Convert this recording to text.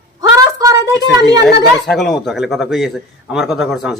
খরচ করে দেখে আমি আর লগে ছাগলের মতো খালি কথা কই আছে, আমার কথা খরচ।